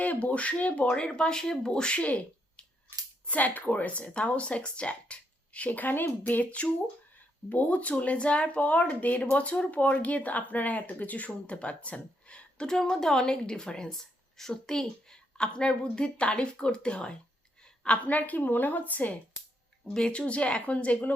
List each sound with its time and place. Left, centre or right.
0.0 s speech: left
12.6 s a woman's voice: centre; by 19.1 s left
19.9 s speech: centre